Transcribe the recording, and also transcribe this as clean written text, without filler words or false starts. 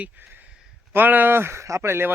પણ આપણે લેવા.